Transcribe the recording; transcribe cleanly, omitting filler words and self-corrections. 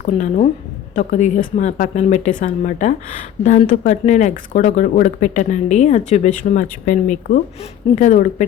కున్నాను, తొక్క తీసేసి పక్కన పెట్టేసాను అనమాట. దాంతోపాటు నేను ఎగ్స్ కూడా ఉడకపెట్టానండి, అది చూపించడం మర్చిపోయాను మీకు. ఇంకా అది.